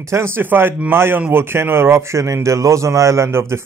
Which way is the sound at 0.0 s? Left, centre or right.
Right.